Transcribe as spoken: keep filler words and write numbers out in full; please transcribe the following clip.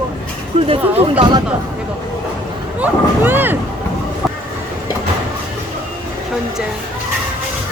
그리고 내 손톱은 나갔다. 대박. 어? 왜? 현재.